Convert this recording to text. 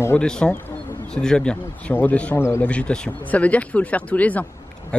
On redescend, c'est déjà bien, si on redescend la végétation. Ça veut dire qu'il faut le faire tous les ans. Ah.